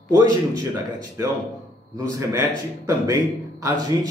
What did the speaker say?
Hoje, no Dia da Gratidão, nos remete também a gente